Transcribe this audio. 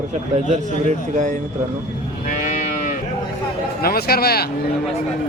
शकता, जर्सी ब्रीडची गाय आहे मित्रांनो. नमस्कार भैया.